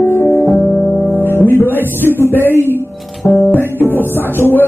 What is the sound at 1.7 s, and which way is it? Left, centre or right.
Speech, left.